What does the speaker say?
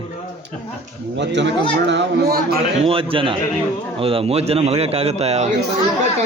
30 ಜನಕ್ಕೆ. 30 ಜನ, ಹೌದಾ? 30 ಜನ ಮಲಗಕ್ಕಾಗುತ್ತಾ?